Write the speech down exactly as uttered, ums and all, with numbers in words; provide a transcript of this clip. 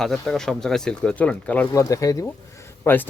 হাজার টাকা সব জায়গায় সেল করে। চলেন কালারগুলো দেখাই দিব, প্রাইসটা।